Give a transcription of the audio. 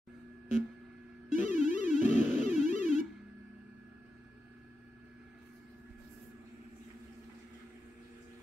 (no speech)